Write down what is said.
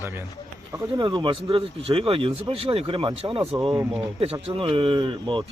아까 전에도 말씀드렸다시피 저희가 연습할 시간이 그래 많지 않아서 뭐 작전을 뭐.